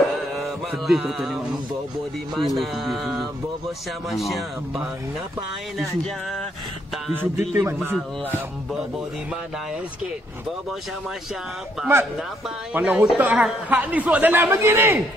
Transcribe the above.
Sedih betul ni, Mat. Bobo di mana? Bobo sama siapa? Ngapain aja? Tisu betul, Mat, tisu. Malam bobo di mana? Ya sikit. Bobo sama siapa? Mat, ngapain pandang otak hang. Hak ni suak dalam lagi ni.